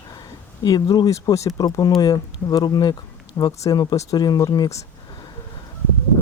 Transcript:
І другий спосіб пропонує виробник вакцину Песторін Мормікс.